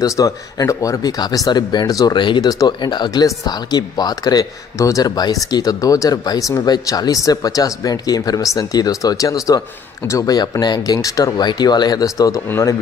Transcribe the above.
दोस्तों। एंड और भी काफ़ी सारी बैंड जो रहेगी दोस्तों। एंड अगले साल की बात करें 2022 की, तो 2022 में भाई 40 से 50 बैंड की इंफॉर्मेशन थी दोस्तों। जी हाँ दोस्तों, जो भाई अपने गैंगस्टर वाईटी वाले हैं दोस्तों, तो उन्होंने।